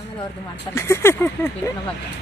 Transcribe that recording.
ಆಮೇಲೆ ಅವ್ರದ್ದು ಮಾಡ್ತಾರೆ ಬಗ್ಗೆ.